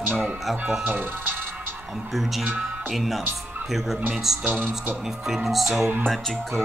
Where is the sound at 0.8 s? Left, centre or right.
Right.